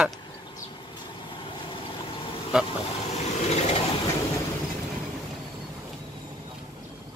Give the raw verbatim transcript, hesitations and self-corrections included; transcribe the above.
Uh-uh.